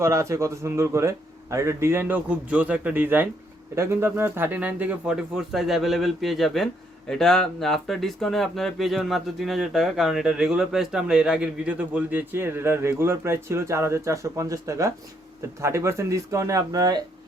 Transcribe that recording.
করা আছে কত সুন্দর করে। আর এটা ডিজাইনটাও খুব জোস একটা ডিজাইন। এটা কিন্তু আপনারা 39 থেকে 44 সাইজ অ্যাভেলেবেল পেয়ে যাবেন। এটা আফটার ডিসকাউন্টে আপনারা পেয়ে যাবেন মাত্র 3000 টাকা, কারণ এটা রেগুলার প্রাইসটা আমরা এর আগের ভিডিওতে বলে দিয়েছি। এটা রেগুলার প্রাইস ছিল 4450 টাকা। তো 30% ডিসকাউন্টে আপনারা